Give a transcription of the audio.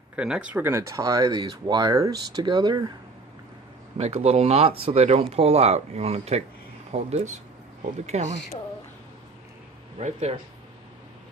Okay, next we're going to tie these wires together. Make a little knot so they don't pull out. You want to hold this? Hold the camera. Sure. Right there.